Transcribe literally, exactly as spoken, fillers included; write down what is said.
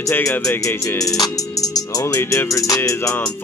Take a vacation. Only difference is I'm.